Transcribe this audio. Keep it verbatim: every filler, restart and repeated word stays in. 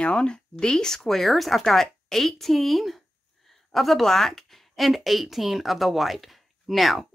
These squares, I've got eighteen of the black and eighteen of the white. Now,